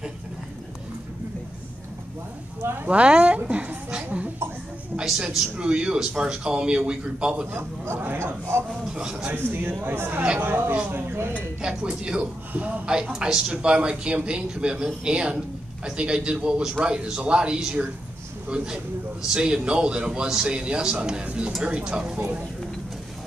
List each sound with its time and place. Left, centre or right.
2.6 s speech: right
2.9 s a sound: right
5.0 s a woman's voice: centre
7.5 s speech: right
8.9 s speech: centre
9.3 s speech: right
11.6 s speech: centre
12.8 s speech: centre
19.3 s speech: centre